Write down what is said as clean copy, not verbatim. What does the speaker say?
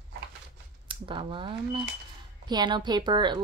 Vellum. Piano paper.